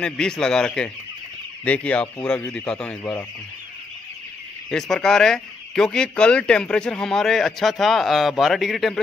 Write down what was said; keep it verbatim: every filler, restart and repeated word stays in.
बीस लगा रखे। देखिए आप पूरा व्यू दिखाता हूँ एक बार आपको, इस प्रकार है। क्योंकि कल टेम्परेचर हमारे अच्छा था, बारह डिग्री टेम्परेचर।